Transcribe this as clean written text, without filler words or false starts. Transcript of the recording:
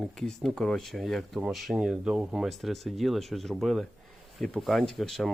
Якісь, ну коротше, як то в машині довго майстри сиділи, щось зробили. І по кантиках ще.